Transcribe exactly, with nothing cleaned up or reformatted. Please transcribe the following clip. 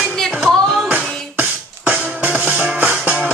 Nepali.